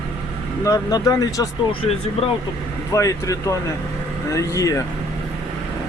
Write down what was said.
На даний час того, що я зібрав, то 2,3 тони є.